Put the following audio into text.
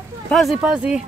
Pazi, pazi.